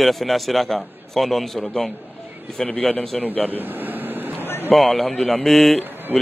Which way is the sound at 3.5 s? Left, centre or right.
Right.